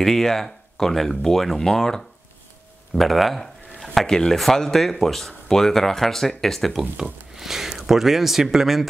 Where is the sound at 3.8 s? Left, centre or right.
Centre.